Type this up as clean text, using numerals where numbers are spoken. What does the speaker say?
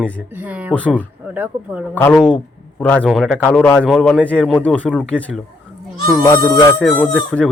হ্যাঁ, অসুর। ওটাও খুব ভালো। কালো রাজমহল, একটা কালো রাজমহল বানিয়েছে, এর মধ্যে অসুর লুকিয়েছিল। মা দুর্গা এসে এর মধ্যে খুঁজে।